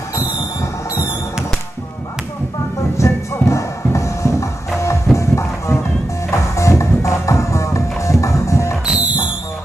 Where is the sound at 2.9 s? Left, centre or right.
Left.